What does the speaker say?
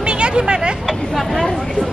Mie-nya di mana? Dibakar.